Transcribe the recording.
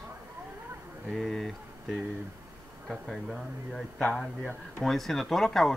Tailandia, Italia, como diciendo, todo lo que hago.